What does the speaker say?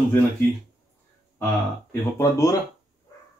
Estamos vendo aqui a evaporadora.